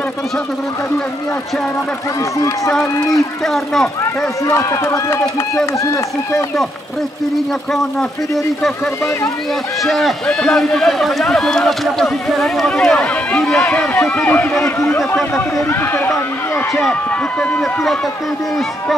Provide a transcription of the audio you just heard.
332 Mia c'è, number 46 all'interno e si lotta per la prima posizione sul secondo rettilineo con Federico Corbani. Mia c'è, Federico Corbani che tiene la prima posizione. Andiamo a vedere il terzo e penultimo rettilineo con Federico Corbani, Mia c'è e con il pilota tedesco.